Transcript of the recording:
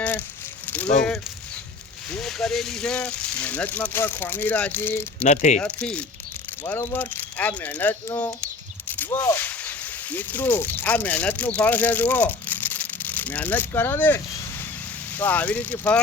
ફૂલે ફૂલ કરેલી છે. મહેનતમાં કોઈ ખામી રાખી નથી. નથી, બરોબર. આ મહેનતનું જુઓ મિત્રો, આ મહેનતનું ફળ છે. જુઓ, મહેનત કરે ને તો આવી રીતે ફળ.